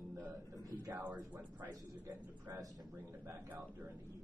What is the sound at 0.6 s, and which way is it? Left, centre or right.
Speech, right.